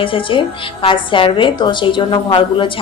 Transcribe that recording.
এসেছে, কাজ সারবে, তো সেই জন্য ঘরগুলো।